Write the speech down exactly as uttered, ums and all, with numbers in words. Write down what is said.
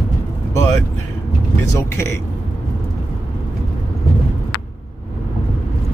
But it's okay.